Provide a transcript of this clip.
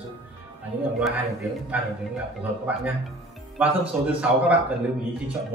Những dòng loa 2 đường tiếng, 3 đường tiếng là phù hợp các bạn nhé. Và thông số thứ 6 các bạn cần lưu ý khi chọn.